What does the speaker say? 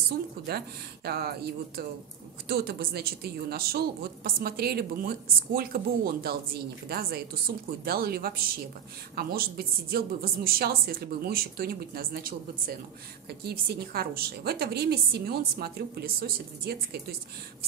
Сумку, да, и вот кто-то бы, значит, ее нашел, вот посмотрели бы мы, сколько бы он дал денег, да, за эту сумку, и дал ли вообще бы. А может быть, сидел бы, возмущался, если бы ему еще кто-нибудь назначил бы цену. Какие все нехорошие. В это время Семен, смотрю, пылесосит в детской, то есть.